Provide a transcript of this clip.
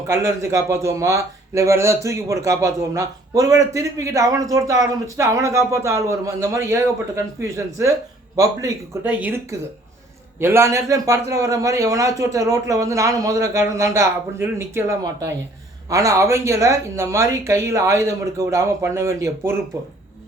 கல்லெறிஞ்சு காப்பாற்றுவோமா, இல்லை வேறு ஏதாவது தூக்கி போட்டு காப்பாற்றுவோம்னா, ஒருவேளை திருப்பிக்கிட்டு அவனை தோற்ற ஆரம்பிச்சுட்டு அவனை காப்பாற்ற ஆள் வருமா? இந்த மாதிரி ஏகப்பட்ட கன்ஃபியூஷன்ஸு பப்ளிக்கிட்ட இருக்குது. எல்லா நேரத்துலையும் படத்தில் வர்ற மாதிரி எவனாச்சும் ஒருத்தர் ரோட்டில் வந்து நானும் மதுரைக்காரன் தான்டா அப்படின்னு சொல்லி நிற்கலாம் மாட்டாங்க. ஆனால் அவங்கள இந்த மாதிரி கையில் ஆயுதம் எடுக்க விடாமல் பண்ண வேண்டிய பொறுப்பு.